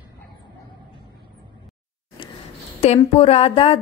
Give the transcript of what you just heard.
Temporada.